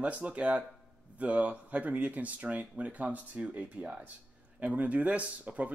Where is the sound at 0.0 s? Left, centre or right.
Right.